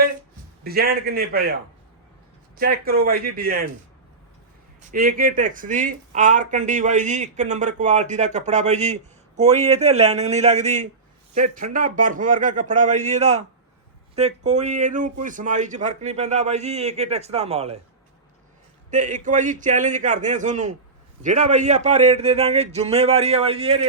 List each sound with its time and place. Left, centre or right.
0.6 s speech: right
2.6 s speech: right
4.8 s speech: right
18.9 s speech: right